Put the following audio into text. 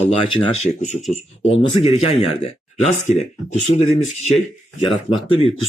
Allah için her şey kusursuz. Olması gereken yerde. Rastgele kusur dediğimiz şey yaratmakta bir kusur.